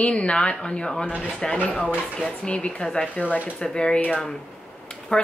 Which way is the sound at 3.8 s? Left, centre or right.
Left.